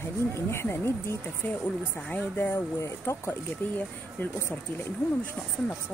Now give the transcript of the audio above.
ان إحنا ندي تفاؤل وسعادة وطاقة إيجابية للأسر دي، لأن هم مش ناقصيننا.